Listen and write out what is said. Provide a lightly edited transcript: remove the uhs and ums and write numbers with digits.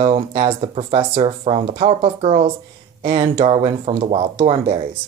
As the professor from the Powerpuff Girls and Darwin from the Wild Thornberrys.